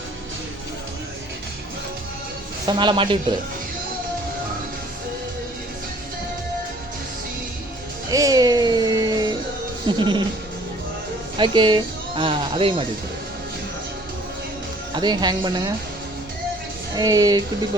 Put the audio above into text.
Sir மேலே மாட்டி விட்டுரு. ஏ ஓகே, அதையும் மாட்டி விட்டுரு. அதையும் ஹேங் பண்ணுங்க. ஏய் குட்டி.